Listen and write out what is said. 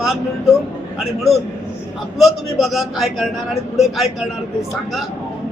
मान मिळतो आणि म्हणून आपलं तुम्ही बघा काय करणार आणि पुढे काय करणार ते सांगा.